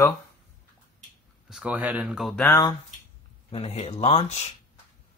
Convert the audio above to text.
Let's go ahead and go down. I'm going to hit launch.